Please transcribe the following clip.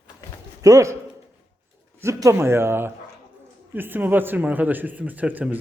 Dur. Zıplama ya. Üstümü batırma arkadaş. Üstümüz tertemiz.